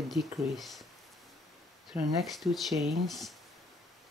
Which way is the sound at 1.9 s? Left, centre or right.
Centre.